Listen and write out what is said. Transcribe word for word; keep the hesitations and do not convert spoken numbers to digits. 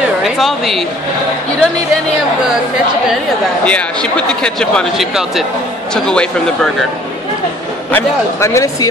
Right? It's all the... You don't need any of the ketchup or any of that. Yeah, she put the ketchup on and she felt it took away from the burger. I'm, I'm gonna see.